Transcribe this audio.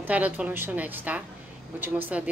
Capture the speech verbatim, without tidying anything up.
Era a tua lanchonete, tá? Vou te mostrar.